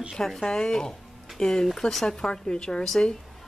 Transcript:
Cafe in Cliffside Park, New Jersey.